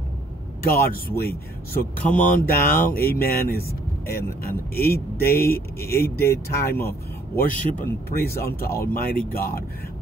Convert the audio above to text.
God's way. So come on down, amen. It's an 8-day time of worship and praise unto Almighty God.